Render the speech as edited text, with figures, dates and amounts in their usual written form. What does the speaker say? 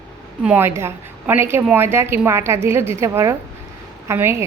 ময়দা। অনেকে ময়দা কিংবা আটা দিলেও দিতে পারো। আমি।